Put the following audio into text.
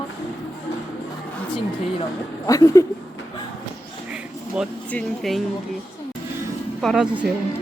미친 게이라고? 아니. 멋진 개인기. 빨아주세요.